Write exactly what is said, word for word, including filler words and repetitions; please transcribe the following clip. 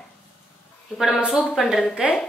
இப்போ நம்ம சூப் பண்ணுறதுக்கு.